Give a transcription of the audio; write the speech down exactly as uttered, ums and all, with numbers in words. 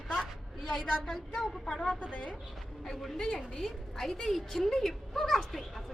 ఈ ఐదారు కలిపితే ఒక పడవ వస్తుంది. అవి ఉండేయండి. అయితే ఈ చిన్న ఎక్కువగా వస్తాయి అసలు.